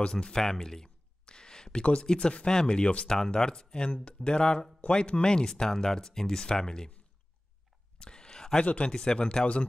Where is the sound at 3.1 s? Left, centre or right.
Centre.